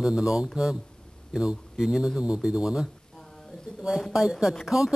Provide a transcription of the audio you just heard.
In the long term, you know, unionism will be the winner. Despite such confidence,